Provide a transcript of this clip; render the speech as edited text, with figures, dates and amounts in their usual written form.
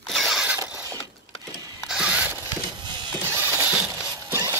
(no speech)